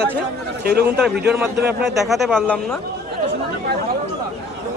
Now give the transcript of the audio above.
আছে, সেগুলো কিন্তু আর ভিডিওর মাধ্যমে আপনাদের দেখাতে পারলাম না।